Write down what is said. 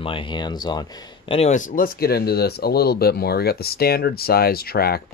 My hands on. Anyways, let's get into this a little bit more. We got the standard size track.